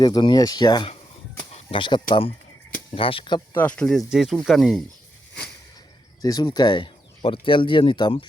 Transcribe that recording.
একজন নিয়ে আসিয়া ঘাস কাটতাম। ঘাস কাটতে আসলে যে চুলকানি, যে চুলকায়, পরে তেল দিয়ে নিতাম।